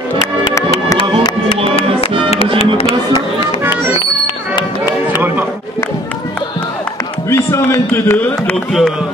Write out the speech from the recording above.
Donc, bravo pour cette deuxième place. Sur un parcours 822, donc.